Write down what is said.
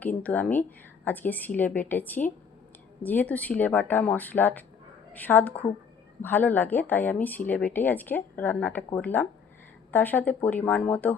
কিন্তু আমি আজকে শিলে বেটেছি। যেহেতু শিলে বাটা মশলার স্বাদ খুব ভালো লাগে, তাই আমি শিলে বেটেই আজকে রান্নাটা করলাম। তার সাথে পরিমাণ মতো।